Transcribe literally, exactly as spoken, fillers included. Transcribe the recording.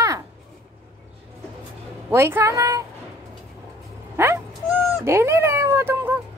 वही खाना है, हाँ? दे नहीं रहे वो तुमको।